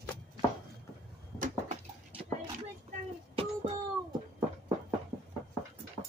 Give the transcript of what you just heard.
I put some boo-boo.